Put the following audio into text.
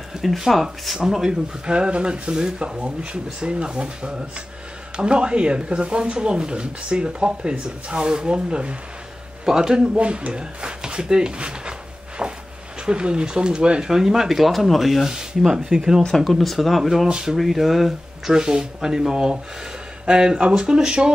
In fact, I'm not even prepared. I meant to move that one. You shouldn't be seeing that one first. I'm not here because I've gone to London to see the poppies at the Tower of London. But I didn't want you to be twiddling your thumbs waiting for me. You might be glad I'm not here. You might be thinking, oh, thank goodness for that. We don't have to read her drivel anymore. I was going to show